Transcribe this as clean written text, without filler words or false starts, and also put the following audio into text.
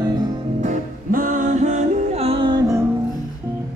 Mahali.